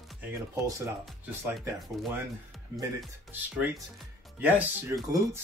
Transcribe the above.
And you're gonna pulse it out just like that for 1 minute straight. Yes, your glutes.